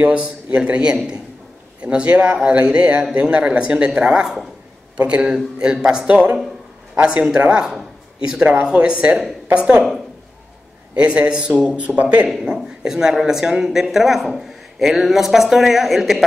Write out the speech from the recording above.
Dios y el creyente. Nos lleva a la idea de una relación de trabajo, porque el pastor hace un trabajo y su trabajo es ser pastor. Ese es su papel, ¿no? Es una relación de trabajo. Él nos pastorea, él te